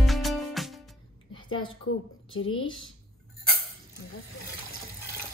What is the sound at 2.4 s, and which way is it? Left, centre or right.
Speech, centre.